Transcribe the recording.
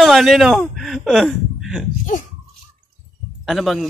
Naman, eh, no? Ano bang